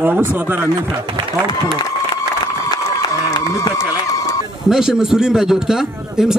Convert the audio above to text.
Ugu soo dara ninka hoob kulul. Midda kale, Meesha mas-uuliyiin baa joogtaa.